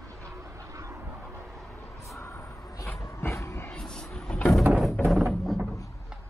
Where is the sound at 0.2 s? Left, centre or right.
Right.